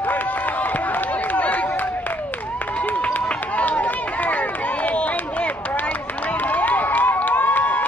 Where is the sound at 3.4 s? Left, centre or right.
Left.